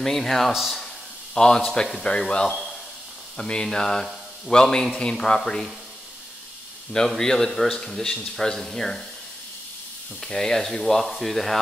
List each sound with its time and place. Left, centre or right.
0.0 s speech: centre
0.5 s speech: centre
1.3 s speech: centre
7.1 s speech: centre
10.2 s speech: centre